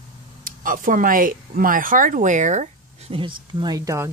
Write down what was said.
For my hardware, there's my dog.